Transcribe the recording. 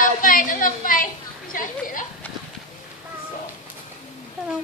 Sampai, tak sampai. Cantik lah.